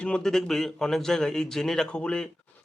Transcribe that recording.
মধ্যে দেখবে অনেক জায়গায় এই জেনে রাখো বলে।